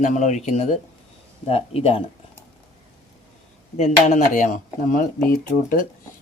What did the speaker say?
നമ്മൾ ഒഴിക്കുന്നത് ഇതാണ്. ഇതെന്താണെന്നറിയാമോ? നമ്മൾ ബീറ്റ്റൂട്ട്.